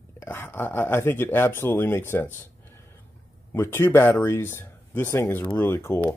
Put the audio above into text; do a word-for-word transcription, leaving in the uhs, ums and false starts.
I, I think it absolutely makes sense. With two batteries, this thing is really cool.